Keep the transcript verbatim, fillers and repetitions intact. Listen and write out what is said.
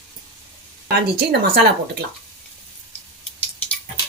காஞ்சிச்சு, இந்த மசாலா போட்டுக்கலாம்.